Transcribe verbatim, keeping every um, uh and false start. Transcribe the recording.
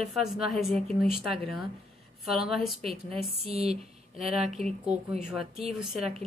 Fazendo uma resenha aqui no Instagram, falando a respeito, né, se ele era aquele coco enjoativo, se era aquele